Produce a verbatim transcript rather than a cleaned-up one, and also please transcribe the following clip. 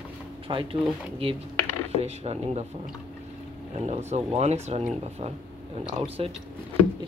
Try to give fresh running buffer and also one x running buffer, and outside it.